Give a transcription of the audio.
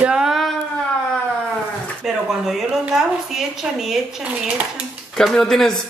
Ya. Pero cuando yo los lavo, sí echan y echan y echan. Cami, ¿no tienes?